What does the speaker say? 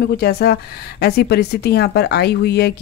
कुछ ऐसी परिस्थिति यहाँ पर आई हुई है।